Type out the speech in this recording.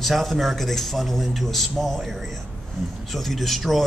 South America, they funnel into a small area. So if you destroy